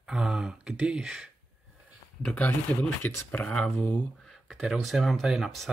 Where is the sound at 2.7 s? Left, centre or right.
Left.